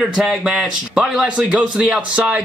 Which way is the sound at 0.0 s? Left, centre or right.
Centre.